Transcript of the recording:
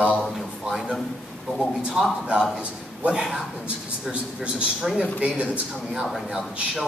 And you'll find them. But what we talked about is what happens, because there's a string of data that's coming out right now that's showing.